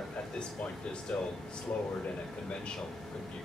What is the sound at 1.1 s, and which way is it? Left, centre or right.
Speech, centre.